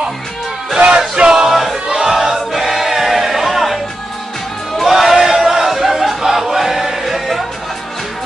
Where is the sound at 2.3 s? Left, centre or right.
Centre.